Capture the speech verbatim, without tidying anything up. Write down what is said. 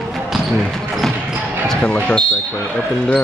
Hmm. It's kind of like our stack play, up and down.